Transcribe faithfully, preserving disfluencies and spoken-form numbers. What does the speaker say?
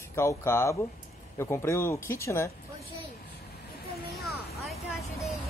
Ficar o cabo. Eu comprei o kit, né? Ô, gente, e também, ó, a hora que eu ajudei.